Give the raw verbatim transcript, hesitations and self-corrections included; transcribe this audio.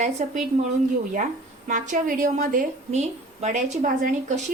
वड्याचं पीठ मळून घेऊया. मागच्या व्हिडिओमध्ये मी वड्याची भाजणी कशी